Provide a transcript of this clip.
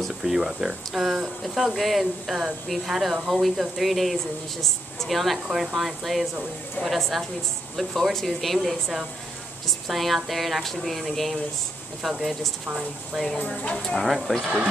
Was it for you out there? It felt good. We've had a whole week of 3 days, and it's just to get on that court and finally play is what us athletes look forward to is game day. So just playing out there and actually being in the game it felt good just to finally play again. All right, thanks, Bree.